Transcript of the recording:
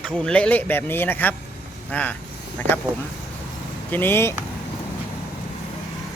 โคลนเละๆแบบนี้นะครับ นะครับผม ทีนี้